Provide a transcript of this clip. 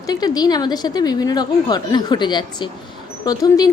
প্রত্যেকটা দিন আমাদের সাথে বিভিন্ন রকম ঘটনা ঘটে যাচ্ছে। প্রথম দিন।